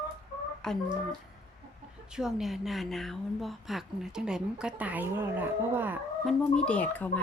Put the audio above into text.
ช่วงเนี้ยหน้าหนาวแม่นบ่ ผักนะ จั่งใดมันก็ตายอยู่แล้วล่ะ เพราะว่ามันบ่มีแดดเข้ามา